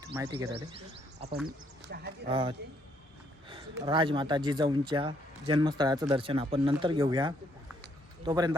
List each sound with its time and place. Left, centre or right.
0.0 s speech: centre
1.5 s speech: right
2.3 s speech: centre